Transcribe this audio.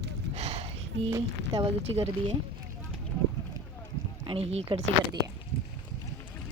ही त्या बाजूची गर्दी आहे आणि ही इकडची गर्दी आहे.